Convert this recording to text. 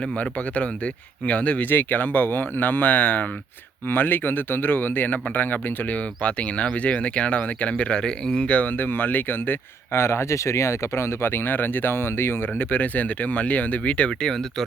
மறுபக்கத்தில் வந்து இங்கே வந்து விஜய் கிளம்பவும் நம்ம மல்லிக்கு வந்து தொந்தரவு வந்து என்ன பண்ணுறாங்க அப்படின்னு சொல்லி பார்த்தீங்கன்னா, விஜய் வந்து கனடா வந்து கிளம்பிடுறாரு. இங்கே வந்து மல்லிக்கு வந்து ராஜேஸ்வரியும் அதுக்கப்புறம் வந்து பார்த்தீங்கன்னா ரஞ்சிதாவும் வந்து இவங்க ரெண்டு பேரும் சேர்ந்துட்டு மல்லியை வந்து வீட்டை விட்டே வந்து.